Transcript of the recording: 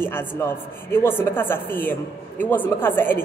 As love. It wasn't because of fame. It wasn't because of anything.